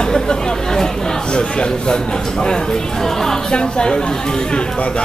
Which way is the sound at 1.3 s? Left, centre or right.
Left.